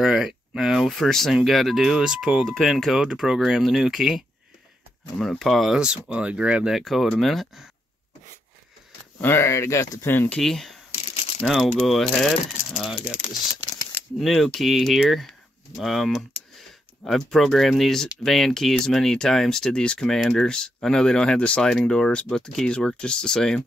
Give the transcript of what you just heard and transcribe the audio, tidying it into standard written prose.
Alright, now first thing we got to do is pull the pin code to program the new key. I'm going to pause while I grab that code a minute. Alright, I got the pin key. Now we'll go ahead. I got this new key here. I've programmed these van keys many times to these Commanders. I know they don't have the sliding doors, but the keys work just the same.